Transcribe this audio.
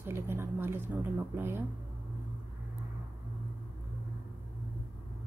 ያስፈልገናል ማለት ነው ለመቁላያ።